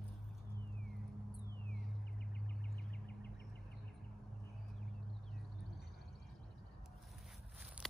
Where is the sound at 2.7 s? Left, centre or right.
Left.